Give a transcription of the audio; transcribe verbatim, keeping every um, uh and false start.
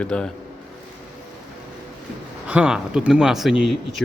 Виглядає. Ха, тут нема синьої і.